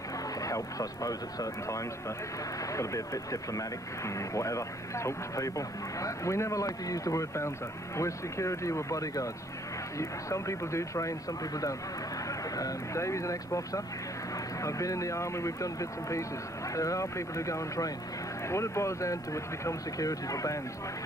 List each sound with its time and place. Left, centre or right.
0.4 s speech: left